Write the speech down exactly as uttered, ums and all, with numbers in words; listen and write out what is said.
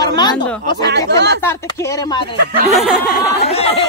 Armando. O sea, que matarte quiere, madre.